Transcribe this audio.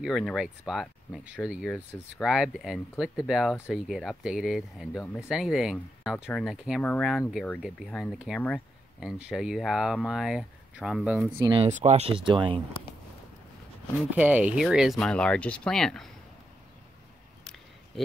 You're in the right spot. Make sure that you're subscribed and click the bell so you get updated and don't miss anything. I'll turn the camera around, get behind the camera, and show you how my Tromboncino squash is doing. Okay, here is my largest plant.